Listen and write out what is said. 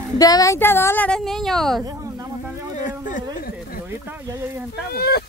De 20 dólares, niños. Andamos tan lejos de uno de 20. Y ahorita ya hay 10 centavos.